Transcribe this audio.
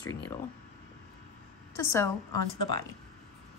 Needle to sew onto the body.